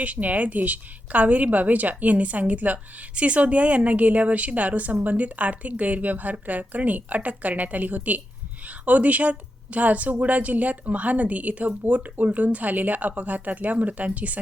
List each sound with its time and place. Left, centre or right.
0.0 s a woman's voice: right